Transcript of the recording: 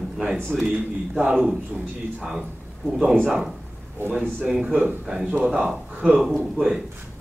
乃至于与大陆主机厂互动上，我们深刻感受到客户对。